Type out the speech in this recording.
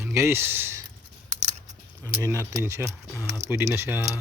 Guys, anuhin natin siya. Pwede na siya.